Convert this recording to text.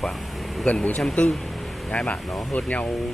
Khoảng gần 440. Hai bản nó hơn nhau.